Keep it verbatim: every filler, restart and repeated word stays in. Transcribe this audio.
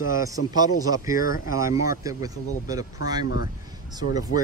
Uh, some puddles up here, and I marked it with a little bit of primer, sort of where.